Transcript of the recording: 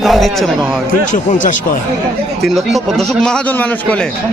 দাম দিচ্ছে মনে হয়? 350 কয়। 3 লক্ষ। দর্শক, মহাজন মানুষ কলে।